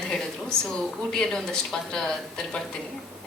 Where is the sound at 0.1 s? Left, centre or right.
Centre.